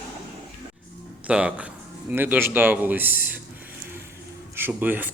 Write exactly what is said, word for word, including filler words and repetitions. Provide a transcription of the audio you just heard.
Так, не дождались, щоб.